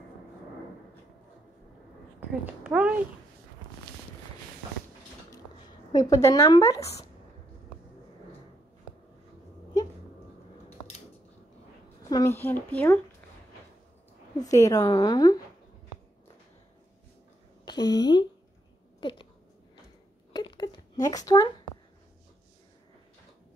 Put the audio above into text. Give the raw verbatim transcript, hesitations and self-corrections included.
Good boy. We put the numbers. Yeah. Mommy help you. Zero. Okay. Good. Good, good. Next one.